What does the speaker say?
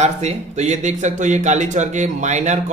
से। तो ये देख सकते हो ये कालीचौर के माइनर।